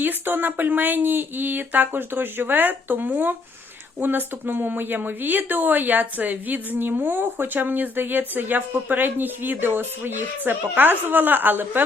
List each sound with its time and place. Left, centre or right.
0.0 s speech: right